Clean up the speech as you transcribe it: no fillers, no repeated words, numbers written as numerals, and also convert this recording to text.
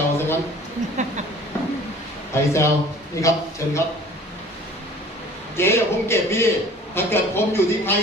วซะงั้น ใครแซวนี่ครับ เชิญครับ เจ๊อย่าเพิ่งเก็บพี่ ถ้าเกิดผมอยู่ที่ใคร